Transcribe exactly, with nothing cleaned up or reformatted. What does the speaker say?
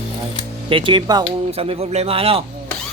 Ay. Checkin pa kung saan may problema, ano?